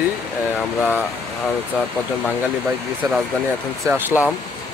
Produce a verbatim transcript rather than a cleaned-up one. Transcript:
আমরা চার পাঁচজন বাঙালি বাইক গ্রিসের রাজধানী অ্যাথেন্সে আসলাম।